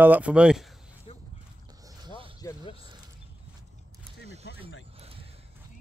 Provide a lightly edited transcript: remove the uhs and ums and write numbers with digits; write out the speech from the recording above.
That for me. That's generous. See me putting, mate.